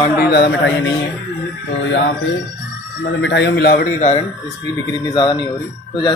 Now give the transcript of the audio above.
भी ज़्यादा मिठाइयाँ नहीं हैं, तो यहाँ पे मतलब मिठाइयों मिलावट के कारण इसकी बिक्री इतनी ज़्यादा नहीं हो रही। तो जैसे।